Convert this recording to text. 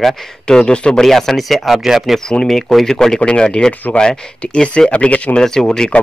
तो दोस्तों बड़ी आसानी से आप जो है अपने फ़ोन में कोई भी call recording delete हो चुका है तो इस एप्लीकेशन की मदद से वो रिकवर।